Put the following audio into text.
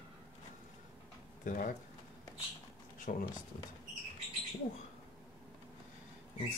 Так. Що у нас тут? Ух.